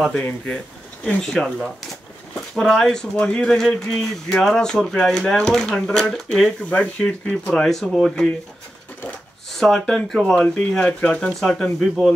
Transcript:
देंगे इंशाल्लाह। प्राइस वही रहेगी 1100 रुपया, 1100 एक बेडशीट की प्राइस होगी। साटन क्वालिटी है, कॉटन साटन भी बोल।